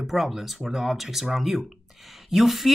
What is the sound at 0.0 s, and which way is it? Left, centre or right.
Speech, centre.